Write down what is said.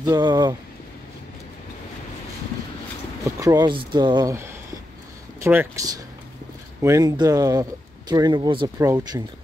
The tracks when the train was approaching.